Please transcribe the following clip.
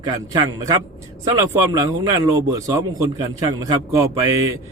การช่างนะครับสำหรับฟอร์มหลังของด้านโรเบิร์ตสอมงคลการช่างนะครับ ก็ไป